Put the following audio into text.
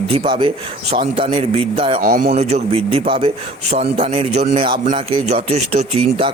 বৃদ্ধি পাবে। সন্তানের বিদ্যায় অমনোযোগ বৃদ্ধি পাবে। সন্তানের জন্য আপনাকে যথেষ্ট চিন্তা।